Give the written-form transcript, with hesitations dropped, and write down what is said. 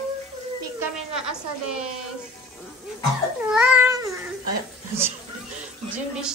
3日目の朝です。準備し